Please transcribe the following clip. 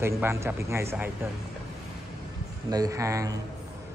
ទិញបានចាប់ពីថ្ងៃស្អែកទៅនៅហាង។